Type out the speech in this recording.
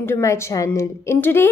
To my channel. In today's